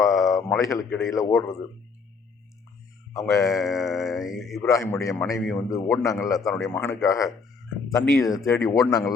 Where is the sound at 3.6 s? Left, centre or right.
Centre.